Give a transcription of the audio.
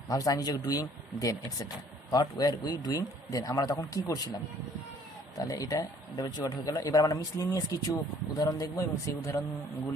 Verbs ING যোগ doing, then, etcetera. What were we doing then? আমরা তখন কি করছিলাম? তাহলে এটা WH word হয়ে গেল। এবার আমরা মিসলিনিয়াস কিছু উদাহরণ দেখবো এবং সেই উদাহরণগুলি।